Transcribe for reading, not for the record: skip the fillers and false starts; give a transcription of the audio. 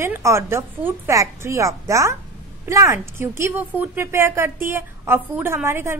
Or the food factory of the plant, क्योंकि वो food prepare करती है और फूड हमारे घर।